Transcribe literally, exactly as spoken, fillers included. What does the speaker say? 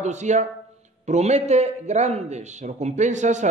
Decía, promete grandes recompensas.